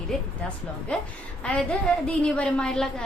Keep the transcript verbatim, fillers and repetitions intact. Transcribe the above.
ഇത്താസ് vlog. അതായത് ദീനീപരമായിട്ടുള്ള.